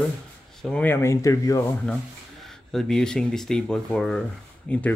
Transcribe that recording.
So mamaya may interview ako, no? I'll be using this table for interview.